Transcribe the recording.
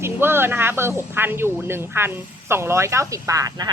Silver นะคะ เบอร์ 6,000 อยู่ 1,290 บาทนะคะ